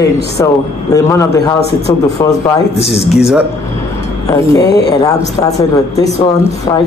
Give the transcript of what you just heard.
So the man of the house, he took the first bite. This is gizzard. Okay, and I'm starting with this one, fried.